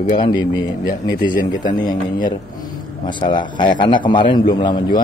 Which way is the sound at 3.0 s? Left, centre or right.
Centre.